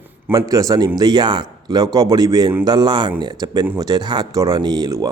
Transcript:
มันเกิดสนิมได้ยาก แล้วก็บริเวณด้านล่างเนี่ยจะเป็นหัวใจธาตุกรณีหรือว่า